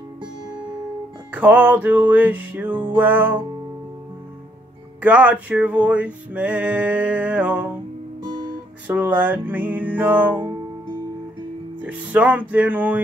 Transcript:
I called to wish you well, got your voicemail, so let me know if there's something we